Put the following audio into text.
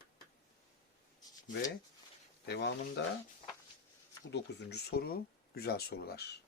Ve devamında bu 9. soru, güzel sorular.